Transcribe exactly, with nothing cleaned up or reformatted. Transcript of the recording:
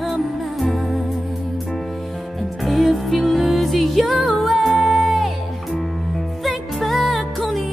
Mind. And if you lose your way, think back on the